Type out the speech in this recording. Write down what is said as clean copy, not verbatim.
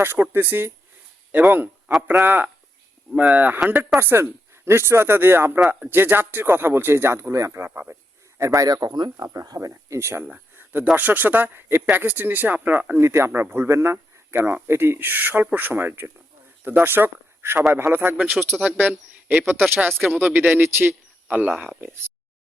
করতেছি এবং আপনারা 100% নিশ্চয়তা দিয়ে আমরা যে জাতটির কথা বলছি এই জাতগুলোই আপনারা পাবেন, এর বাইরে কখনোই আপনার হবে না ইনশাল্লাহ। তো দর্শক শ্রোতা, এই প্যাকেজটি নিচে আপনারা নিতে আপনারা ভুলবেন না, কেন এটি স্বল্প সময়ের জন্য। তো দর্শক সবাই ভালো থাকবেন, সুস্থ থাকবেন, এই প্রত্যাশায় আজকের মতো বিদায় নিচ্ছি। আল্লাহ হাফেজ।